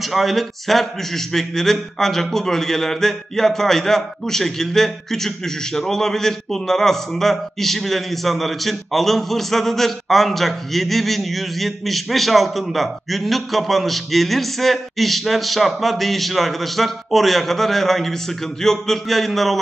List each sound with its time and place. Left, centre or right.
0.0 s a man's voice: centre